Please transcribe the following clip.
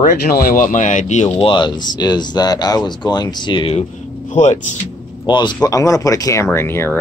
Originally, what my idea was is that I was going to put, well, I'm going to put a camera in here,